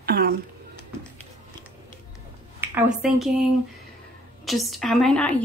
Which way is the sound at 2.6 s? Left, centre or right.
Centre.